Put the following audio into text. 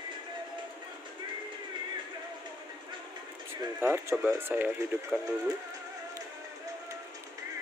Sebentar, coba saya hidupkan dulu.